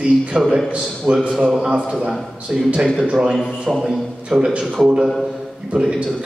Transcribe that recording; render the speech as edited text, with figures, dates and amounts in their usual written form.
The Codex workflow after that. So you take the drive from the Codex recorder, you put it into the